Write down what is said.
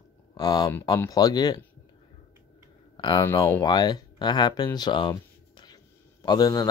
unplug it. I don't know why that happens. Other than